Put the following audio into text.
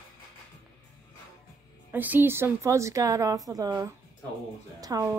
I see some fuzz got off of the towel.